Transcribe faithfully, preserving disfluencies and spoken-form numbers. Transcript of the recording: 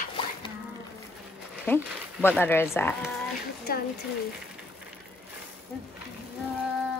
Okay, what letter is that? Uh, hooked on to me.